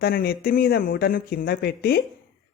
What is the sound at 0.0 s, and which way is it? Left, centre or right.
Speech, left.